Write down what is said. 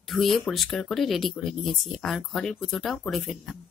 ধুয়ে পরিষ্কার করে রেডি করে নিয়েছি, আর ঘরের পুজোটাও করে ফেললাম।